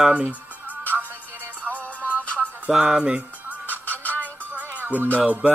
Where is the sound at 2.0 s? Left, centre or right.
Right.